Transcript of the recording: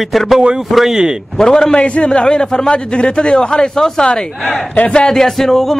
Twitterba way u furan yihiin. Warwar mahaysida madaxweyne Farmaajo digritadii oo xalay soo saaray ee Fahad Yaasiin uu ugu.